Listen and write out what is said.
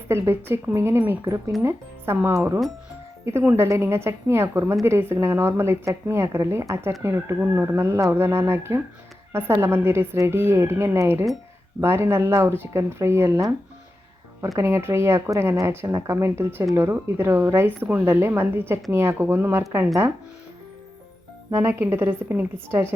ಬೆಚ್ಚಕ್ಕೆ ಮಿಂಗನೆ ಮೀಕರು ಪಿನ್ನೆ ಸಮ್ಮ ಅವರು. ಇದು ಗುಂಡಲ್ಲೇ ನಿಂಗೆ ಚಟ್ನಿ ಹಾಕೋರು. ಮಂದಿ ರೈಸ್ಗೆ ನಂಗೆ ನಾರ್ಮಲ್ ಚಟ್ನಿ ಹಾಕರಲ್ಲಿ ಆ ಚಟ್ನಿ ರೊಟ್ಟು ಗುಣ್ಣೂರು ನಲ್ಲ ಅವ್ರದ್ದು. ನಾನು ಹಾಕಿ ಮಸಾಲ ಮಂದಿ ರೈಸ್ ರೆಡಿ ಏರಿಂಗೆ ನೈರು ಬಾರಿ ನಲ್ಲ ಅವರು ಚಿಕನ್ ಫ್ರೈ ಎಲ್ಲ. ವರ್ಕ ನಿಂಗೆ ಟ್ರೈ ಹಾಕೋರು ಎಂಗನೆ ಚೆನ್ನ ಕಮೆಂಟಲ್ಲಿ ಚೆಲ್ಲೋರು. ಇದರ ರೈಸ್ ಗುಂಡಲ್ಲೇ ಮಂದಿ ಚಟ್ನಿ ಹಾಕೋಗೊಂದು ಮರ್ಕಂಡ. ನಾನು ಹಾಕಿಂಡ ರೆಸಿಪಿ ನಿಂಗೆ ಇಷ್ಟ.